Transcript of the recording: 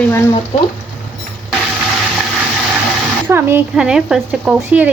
পরিমাণ মতো। আমি এখানে ফার্স্টে কষিয়ে।